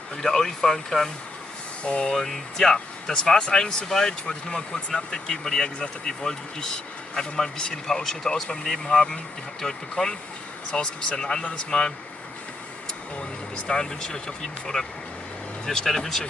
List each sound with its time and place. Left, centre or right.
0.2 s speech: centre
1.9 s speech: left
2.1 s speech: centre
10.7 s speech: left
13.7 s speech: centre